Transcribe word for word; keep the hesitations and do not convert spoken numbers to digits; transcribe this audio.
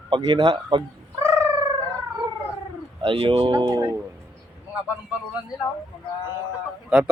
Pag hina, pag... Ayun. Mga balon-balunan nila. Oh. Mga...